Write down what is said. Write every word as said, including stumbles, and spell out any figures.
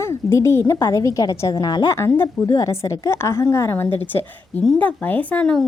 திடீர்னு பதவி கிடைச்சதுனால அந்த புது அரசருக்கு அகங்காரம் வந்துடுச்சு. இந்த வயசானவங்க.